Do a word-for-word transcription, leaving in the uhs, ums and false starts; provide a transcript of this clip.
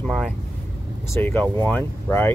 My, so you got one, right?